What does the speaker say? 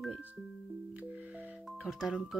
¿Veis? Cortaron con